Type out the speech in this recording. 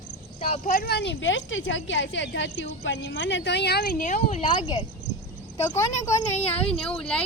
તો આ ફરવાની બેસ્ટ જગ્યા છે ધરતી ઉપરની. મને તો અહીંયા આવીને એવું લાગે. તો કોને કોને અહીંયા આવીને એવું લાગે?